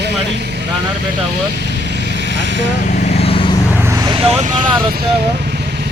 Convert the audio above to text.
माडी, राहणार बेटावद. आणि बेटावद नाडा रस्त्यावर.